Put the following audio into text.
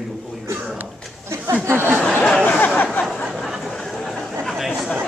You'll pull your hair out. Thanks.